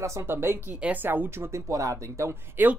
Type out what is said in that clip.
Também que essa é a última temporada, então eu